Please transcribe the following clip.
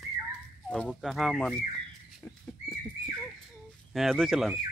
ᱵᱟᱹᱵᱩ ᱠᱟᱦᱟᱸ ᱢᱟᱱ? ᱦᱮᱸ, ᱟᱫᱚ ᱪᱟᱞᱟᱜ ᱢᱮ᱾